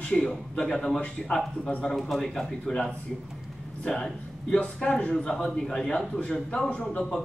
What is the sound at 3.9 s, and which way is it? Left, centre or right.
A woman's voice, centre.